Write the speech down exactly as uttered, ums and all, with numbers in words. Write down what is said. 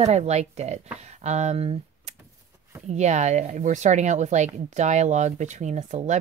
That I liked it. Um, yeah, we're starting out with like dialogue between a celebrity.